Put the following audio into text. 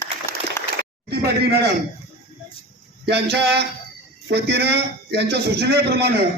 Patil madam यांच्या वतीनं, यांच्या सूचनेप्रमाणे.